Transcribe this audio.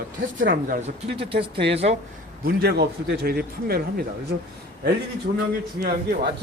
테스트를 합니다. 그래서 필드 테스트에서 문제가 없을 때 저희들이 판매를 합니다. 그래서 LED 조명이 중요한 게 와트.